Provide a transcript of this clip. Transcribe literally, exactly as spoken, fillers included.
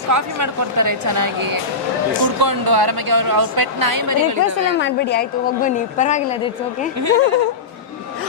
Coffee ಮಾಡ್ಕೊಡ್ತಾರೆ ಚೆನ್ನಾಗಿ, ಕುಡ್ಕೊಂಡು ಆರಾಮಾಗಿ. ಅವ್ರು ಅವ್ರ ಪೆಟ್ ನಾಯಿ ಮರಿ. ರಿಕ್ವೆಸ್ಟ್ ಎಲ್ಲ ಮಾಡಬೇಡಿ, ಆಯ್ತು, ಹೋಗ್ಬನ್ನಿ, ಪರವಾಗಿಲ್ಲ, it's okay.